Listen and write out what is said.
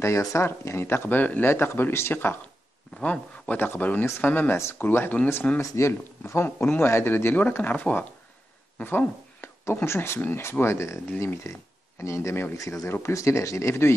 يسار يعني تقبل لا تقبل الاشتقاق، مفهوم؟ وتقبل نصف مماس، كل واحد والنصف مماس ديالو، مفهوم؟ والمعادله ديالو راه كنعرفوها، مفهوم؟ Donc نمشيو نحسبوا هاد ال limite هادي، يعني عندما يؤول x إلى 0 plus ديال اش؟ ديال f de.